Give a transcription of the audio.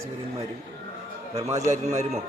സൂര്യന്മാരും ധർമാചാര്യന്മാരും.